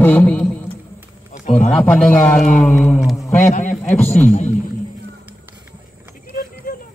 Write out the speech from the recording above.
Berhadapan dengan Pep FC.